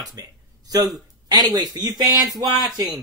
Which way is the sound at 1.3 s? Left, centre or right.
Right.